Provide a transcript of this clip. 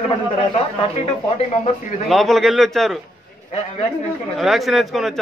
తర్వాత 30 to 40 members ఈ విధంగా లోపలికి వెళ్ళి వచ్చారు, వ్యాక్సిన్ వేసుకొని వచ్చారు.